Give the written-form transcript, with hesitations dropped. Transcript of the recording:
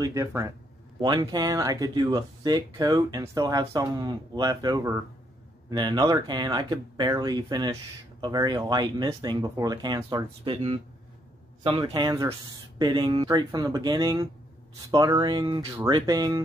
Different. One can I could do a thick coat and still have some left over. And then another can I could barely finish a very light misting before the can started spitting. Some of the cans are spitting straight from the beginning, sputtering, dripping.